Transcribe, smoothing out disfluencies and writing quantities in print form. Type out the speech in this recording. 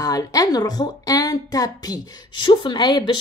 الآن نروحو un tapis. شوف معايا باش.